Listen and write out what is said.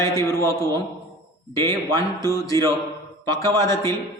உருவாக்குவோம். டே 120. பக்கவாதத்தில்.